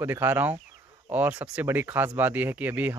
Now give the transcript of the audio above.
दिखा रहा हूँ। और सबसे बड़ी ख़ास बात यह है कि अभी।